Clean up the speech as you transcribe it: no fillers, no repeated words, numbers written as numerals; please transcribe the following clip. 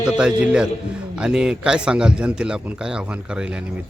आहे जिल्ह्यात आणि काय सांगाल जनतेला, आपण काय आव्हान करायला या निमित्त?